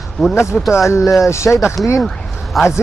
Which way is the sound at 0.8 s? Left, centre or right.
Left.